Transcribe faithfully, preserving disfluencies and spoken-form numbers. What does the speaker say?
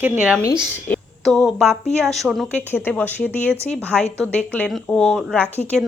নিরামিষ। তো বাপি আর সোনুকে খেতে বসিয়ে দিয়েছি। ভাই তো দেখলেন ও রাখিকে।